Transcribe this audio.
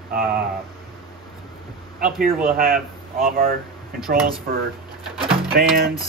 Up here we'll have all of our controls for fans.